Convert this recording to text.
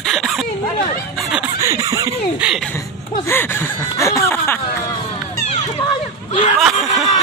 Masuk.